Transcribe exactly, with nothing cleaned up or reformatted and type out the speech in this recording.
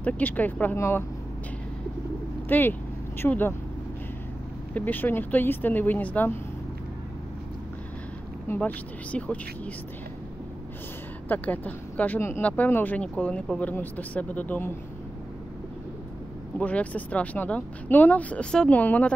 То кішка їх прогнала. Ти, чудо. Тобі що, ніхто їсти не виніс, да? Бачите, всі хочуть їсти. Таке-то. Каже, напевно, вже ніколи не повернусь до себе додому. Боже, як це страшно, да? Ну, вона вс- все одно, вона.